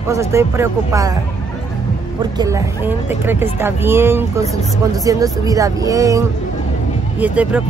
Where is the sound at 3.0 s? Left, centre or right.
Centre.